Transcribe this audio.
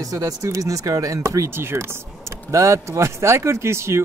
So that's 2 business cards and 3 t-shirts. That was... I could kiss you.